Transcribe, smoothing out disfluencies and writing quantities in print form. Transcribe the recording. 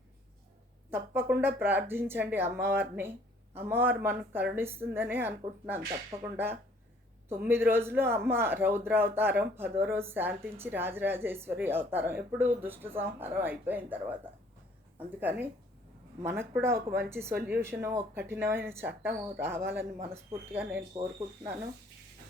తప్పకుండా ప్రార్థించండి అమ్మవారిని. అమ్మవారు మనకు కరుణిస్తుందని అనుకుంటున్నాను తప్పకుండా. 9 రోజులు అమ్మ రౌద్రావతారం, 10వ రోజు శాంతించి రాజరాజేశ్వరి అవతారం, ఎప్పుడు దుష్ట సంహారం అయిపోయిన తర్వాత. అందుకని మనకు కూడా ఒక మంచి సొల్యూషను, ఒక కఠినమైన చట్టము రావాలని మనస్ఫూర్తిగా నేను కోరుకుంటున్నాను.